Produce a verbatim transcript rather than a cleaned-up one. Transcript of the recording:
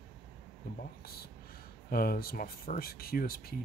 The box. Uh, this is my first Q S P.